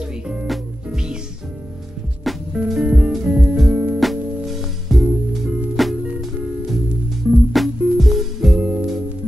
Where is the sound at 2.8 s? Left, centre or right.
Right.